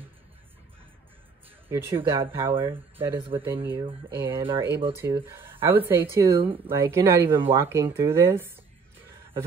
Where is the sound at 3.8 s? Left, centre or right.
Centre.